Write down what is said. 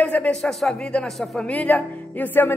Deus abençoe a sua vida, na sua família e o seu.